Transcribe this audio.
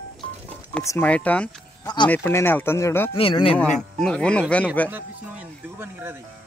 It's my turn. ఇప్పుడు నేను వెళ్తాను చూడు. నేను నువ్వు నువ్వే నువ్వే. ఎందుకు పనికిరాదు.